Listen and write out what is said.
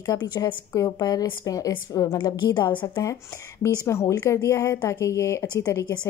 का भी जो है इसके ऊपर इस मतलब घी डाल सकते हैं। बीच में होल कर दिया है ताकि ये अच्छी तरीके से।